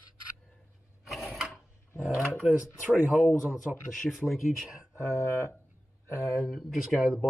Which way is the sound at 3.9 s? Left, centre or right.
Centre.